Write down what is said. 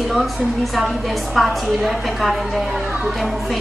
Sunt vis-a-vis de spațiile pe care le putem oferi.